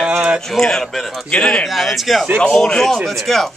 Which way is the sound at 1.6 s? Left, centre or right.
Centre.